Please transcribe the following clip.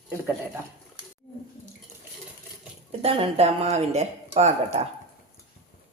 എടുക്കട്ടെ കേട്ടോ. ഇതാണ് കേട്ടോ മാവിന്റെ പാകട്ടാ.